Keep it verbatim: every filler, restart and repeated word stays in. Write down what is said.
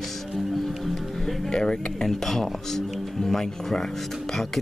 Eric and Paul's Minecraft Pocket.